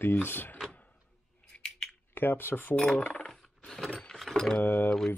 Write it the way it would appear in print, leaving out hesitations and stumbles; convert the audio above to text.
these caps are for. We've